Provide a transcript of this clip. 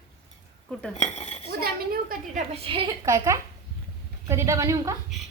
कुठं? उद्या मी नेऊ का ती डबा शाळेत? काय काय, कधी डबा नेऊ का?